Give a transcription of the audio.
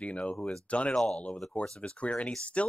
Dino, who has done it all over the course of his career, and he's still